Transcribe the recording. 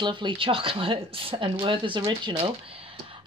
Lovely Chocolates and Werther's Original.